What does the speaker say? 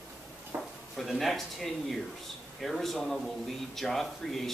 For the next 10 years, Arizona will lead job creation.